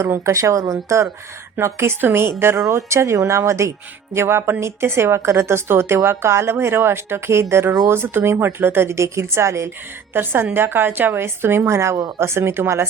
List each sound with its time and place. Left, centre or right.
0.1 s speech: right
1.6 s a woman's voice: right
2.6 s a woman's voice: right
10.2 s a woman's voice: right